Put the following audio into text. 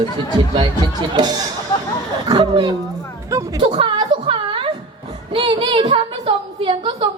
ชิดชิดไว้ชิดชิดไว้ สุขาสุขา นี่นี่ถ้าไม่ส่งเสียงก็ส่ง